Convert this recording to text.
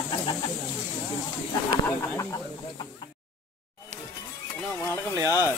நடக்கலையா?